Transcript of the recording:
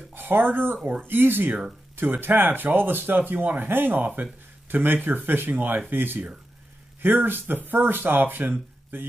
Harder or easier to attach all the stuff you want to hang off it to make your fishing life easier. Here's the first option that you